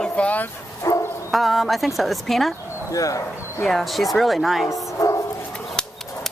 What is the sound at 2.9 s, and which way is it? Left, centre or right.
Speech, left.